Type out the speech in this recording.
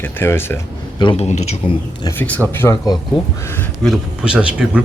되어 있어요. 이런 부분도 조금 픽스가 필요할 것 같고, 여기도 보시다시피 물.